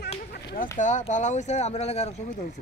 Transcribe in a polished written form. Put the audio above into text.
রাস্তা ভালো হয়েছে, আমরা এলাকার সুবিধা হয়েছে।